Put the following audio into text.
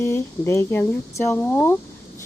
내경 6.5,